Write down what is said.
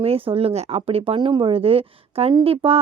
சொல்லுங்கள். அப்படி பண்ணும் பொழுது கண்டிப்பாக.